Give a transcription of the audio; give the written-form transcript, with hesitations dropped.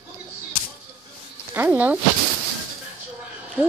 I don't know. Who